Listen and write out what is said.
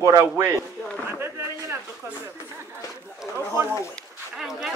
We. Madederi nyine dukoze. Wowe.